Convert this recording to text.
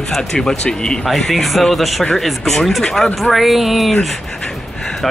We've had too much to eat. I think so. The sugar is going to our brains.